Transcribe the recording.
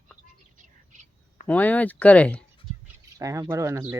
હું જ કરે, કાંઈ સાંભળવા નથી.